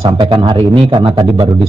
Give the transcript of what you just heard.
Sampaikan hari ini karena tadi baru.